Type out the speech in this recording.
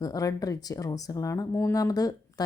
Red rich റോസുകളാണ്. മൂന്നാമത്.